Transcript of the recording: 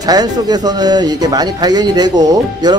자연 속에서는 이게 많이 발견이 되고.